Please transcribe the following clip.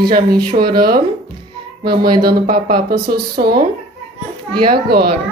Benjamin chorando, mamãe dando papá pra Sossô. E agora?